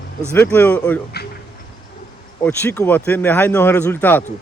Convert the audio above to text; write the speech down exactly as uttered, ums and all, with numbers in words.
Звикли о- очікувати негайного результату.